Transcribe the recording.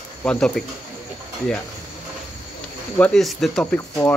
One topic. Yeah. What is the topic for